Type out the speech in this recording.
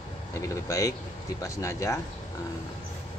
Tapi lebih baik dipasin aja. Nah.